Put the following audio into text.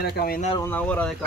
A caminar una hora de